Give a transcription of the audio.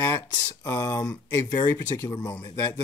At a very particular moment. That